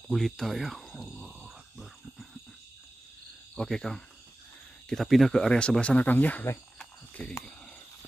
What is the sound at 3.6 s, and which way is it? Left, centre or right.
Speech, centre.